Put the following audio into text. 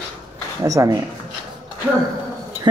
ऐसा नहीं है।